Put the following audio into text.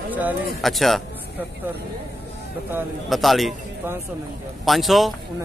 40। अच्छा। 77 42। 42। 549। 500।